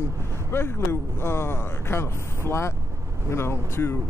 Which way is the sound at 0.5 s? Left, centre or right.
Left.